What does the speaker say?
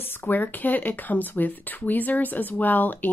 Square kit, it comes with tweezers as well.